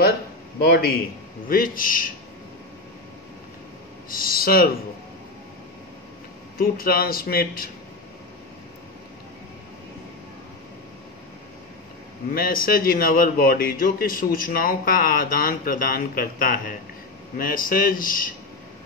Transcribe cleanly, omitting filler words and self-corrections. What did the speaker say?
Body which serve to transmit message in our body, जो कि सूचनाओं का आदान प्रदान करता है। मैसेज।